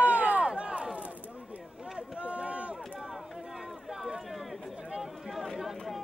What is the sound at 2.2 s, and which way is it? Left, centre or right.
Run, right.